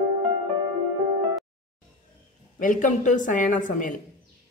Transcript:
Welcome to Sayana சமையல்.